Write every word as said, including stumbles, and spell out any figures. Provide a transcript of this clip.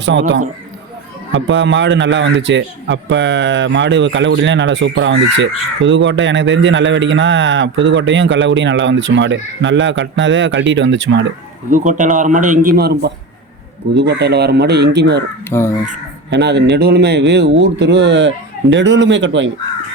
வருஷம் ஒத்தோம். அப்போ மாடு நல்லா வந்துச்சு. அப்போ மாடு கள்ளக்குடியிலையும் நல்லா சூப்பராக வந்துச்சு. புதுக்கோட்டை எனக்கு தெரிஞ்சு நல்ல வேடிக்கைனா புதுக்கோட்டையும் கள்ளக்குடியும் நல்லா வந்துச்சு. மாடு நல்லா கட்டினதை கழட்டிட்டு வந்துச்சு மாடு. புதுக்கோட்டையில் வர மாடு எங்கேயுமே வரும்பா. புதுக்கோட்டையில் வர மாடு எங்கேயுமே வரும். ஆ. ஏன்னா அது நெடுவிலுமே வீ ஊர் தெரு நெடுவிலுமே கட்டுவாங்க.